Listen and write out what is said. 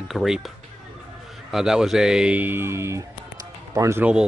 Grape. That was a Barnes & Noble.